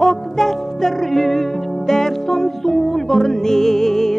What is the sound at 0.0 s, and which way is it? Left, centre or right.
Music, centre.